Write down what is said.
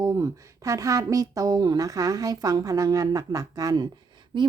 ม ถ้าธาตุไม่ตรงนะคะ ให้ฟังพลังงานหลักๆกัน วิ